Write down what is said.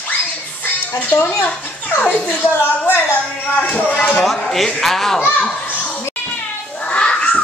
Antonio. Ay, sí, la abuela, mi macho. Cut it out.